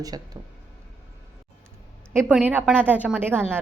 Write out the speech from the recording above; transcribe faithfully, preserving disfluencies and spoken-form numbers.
शकतो. हे पनीर आपण आता ह्याच्यामध्ये घालणार.